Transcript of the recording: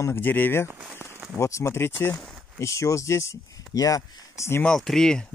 Деревьях. Вот смотрите, еще здесь я снимал три.